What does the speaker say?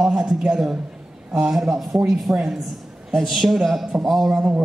All had together, I had about 40 friends that showed up from all around the world.